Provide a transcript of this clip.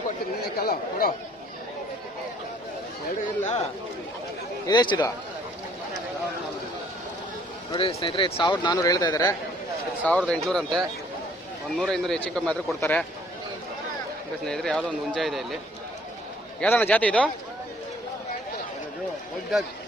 ಕೊಡ್ತೀನಿ, ನೀನೇ ಕೇಳ ಕೊಡು. ಎರಡು ಇಲ್ಲ. ಇದೆಷ್ಟಿದು? ನೋಡಿ ಸ್ನೇಹಿತರೆ, ಇದು 1400 ಹೇಳ್ತಾ ಇದ್ದಾರೆ. ಇದು 1800 ಅಂತೆ. ಒಂದು 100-200 ಹೆಚ್ಚು ಕಮ್ಮಿ ಆದರೂ ಕೊಡ್ತಾರೆ. ನೋಡಿ ಸ್ನೇಹಿತರೆ, ಯಾವುದೋ ಒಂದು ಹುಂಜ ಇದೆ ಇಲ್ಲಿ. ಯಾವ್ದಣ್ಣ ಜಾತಿ ಇದು?